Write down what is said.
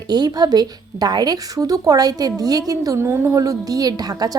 এইভাবে ডাইরেক্ট শুধু কড়াইতে দিয়ে কিন্তু নুন হলুদ দিয়ে ঢাকা।